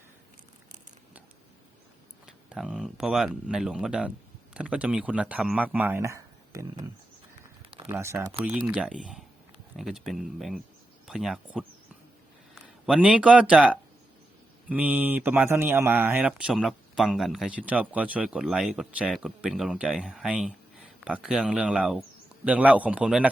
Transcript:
ทั้งเพราะว่าในหลวงก็จะท่านก็จะมีคุณธรรมมากมายนะ เป็น พระราชาผู้ยิ่งใหญ่ นี่ก็จะเป็นแบงค์พญาครุฑ วันนี้ก็จะ มีประมาณเท่านี้เอามาให้รับชมรับฟังกัน ใครชื่นชอบก็ช่วยกดไลค์กดแชร์กดเป็นกำลังใจให้ พระเครื่องเรื่องเล่าของผมด้วยนะ